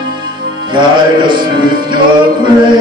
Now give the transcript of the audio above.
Guide us with your grace.